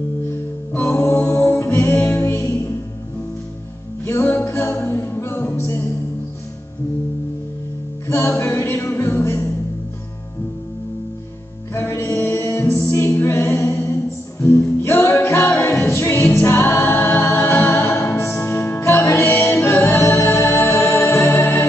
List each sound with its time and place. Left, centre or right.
0.3 s music: left
4.0 s music: left
8.1 s a capella: left
11.7 s music: left
13.2 s a capella: left
14.4 s music: left